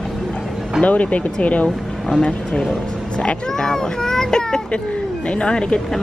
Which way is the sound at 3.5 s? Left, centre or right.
Centre.